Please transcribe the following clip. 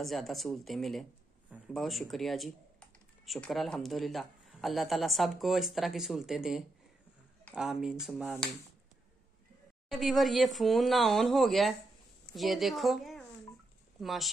ज़्यादा सहूलतें मिले। बहुत शुक्रिया जी, शुक्र अल्हम्दुलिल्लाह। अल्लाह ताला सबको इस तरह की सहूलतें दें, आमीन सुम्मा आमीन। वीवर, ये फ़ोन ना ऑन हो गया है, ये देखो। माशा।